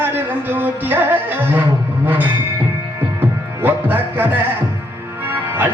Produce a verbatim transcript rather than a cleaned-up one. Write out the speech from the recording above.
ரெண்டு ஊட்டிய ஒத்த கடை.